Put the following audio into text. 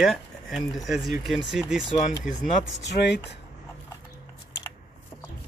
Yeah, and as you can see, this one is not straight.